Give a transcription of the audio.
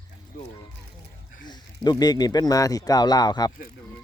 ดุกดิกนี่เป็นหมาที่ก้าวร้าวครับ